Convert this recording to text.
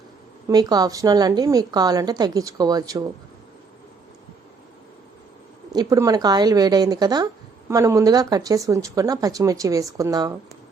మీకు ఆప్షనల్ అండి, మీకు కావాలంటే తగ్గించుకోవచ్చు. ఇప్పుడు మనకు ఆయిల్ వేడైంది కదా, మనం ముందుగా కట్ చేసి ఉంచుకున్న పచ్చిమిర్చి వేసుకుందాం.